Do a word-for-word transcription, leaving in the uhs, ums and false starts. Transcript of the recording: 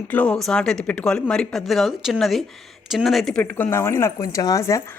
ఇంట్లో ఒక సాట అయితే పెట్టుకోవాలి, మరీ పెద్దది కాదు, చిన్నది చిన్నదైతే పెట్టుకుందామని నాకు కొంచెం ఆశ.